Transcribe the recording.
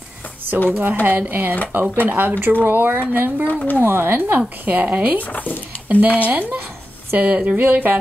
So we'll go ahead and open up drawer number 1. Okay. And then it says reveal your